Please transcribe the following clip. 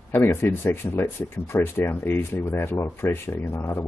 Having a thin section lets it compress down easily without a lot of pressure, you know.